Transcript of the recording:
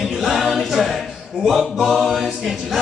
You line the track? Walk, boys, can't you?